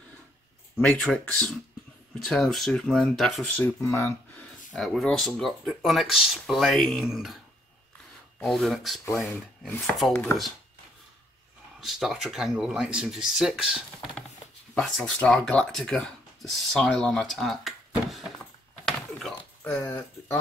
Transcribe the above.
Matrix, Return of Superman, Death of Superman. We've also got the Unexplained, all the Unexplained in folders. Star Trek Annual 1976, Battlestar Galactica, the Cylon Attack. We've got